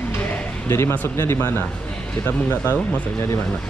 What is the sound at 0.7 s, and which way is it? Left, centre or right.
Speech, left.